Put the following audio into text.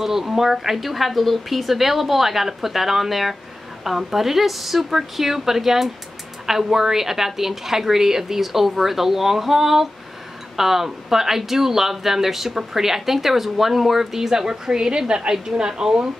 Little mark. I do have the little piece available. I got to put that on there. But it is super cute. But again, I worry about the integrity of these over the long haul. But I do love them. They're super pretty. I think there was one more of these that were created that I do not own.